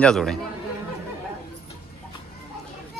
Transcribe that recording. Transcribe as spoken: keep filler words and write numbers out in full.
जा जोड़े।